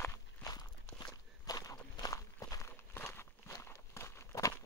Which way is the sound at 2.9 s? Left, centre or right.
Left.